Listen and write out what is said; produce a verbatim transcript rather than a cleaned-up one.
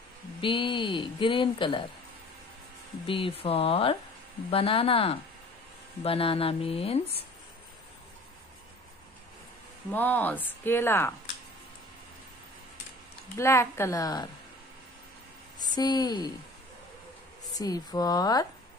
B, green color. B for banana. Banana means moss, kela. Black color. C. C for